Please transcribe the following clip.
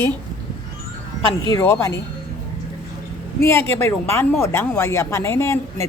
พันกี่รอบอันนี้ เนี่ยแกไปโรงพยาบาลหมอดังว่าอย่าพันให้แน่นใน